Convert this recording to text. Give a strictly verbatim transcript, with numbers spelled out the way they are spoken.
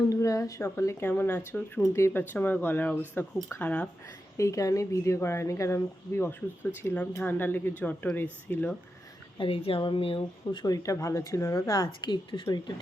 বন্ধুরা, সকলে কেমন আছো? শুনতেই পাচ্ছ আমার গলার অবস্থা খুব খারাপ, এই কারণে ভিডিও করা হয়নি, কারণ আমি খুবই অসুস্থ ছিলাম, ঠান্ডা লেগে জ্বর টর এসেছিলো। আর এই যে আমার মেয়েও খুব শরীরটা ভালো ছিল না, তো আজকে একটু শরীরটা।